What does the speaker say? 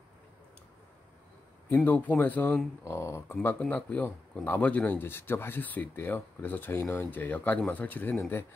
윈도우 포맷은 금방 끝났고요. 그 나머지는 이제 직접 하실 수 있대요. 그래서 저희는 이제 여기까지만 설치를 했는데.